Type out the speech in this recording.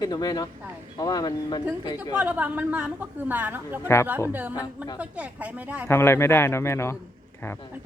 ขึ้นเนอะแม่เนาะ ใช่ เพราะว่ามัน ถึงจะ เคยเกิด เฝ้าระวังมันมามันก็คือมาเนาะเราก็เดือดร้อนเหมือนเดิมมันก็แก้ไขไม่ได้ ทำอะไรไม่ได้เนาะแม่เนาะครับ มัน